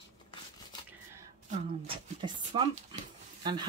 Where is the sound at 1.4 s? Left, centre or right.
Centre.